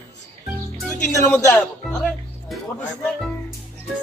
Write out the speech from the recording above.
2-3 দিনের মধ্যে আয়া পড়বো। আরে।